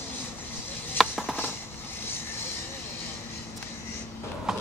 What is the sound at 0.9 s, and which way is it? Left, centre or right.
Music, centre.